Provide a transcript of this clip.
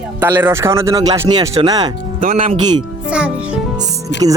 তালের রস খাওয়ানোর জন্য গ্লাস নিয়ে আসছো না? তোমার নাম কি?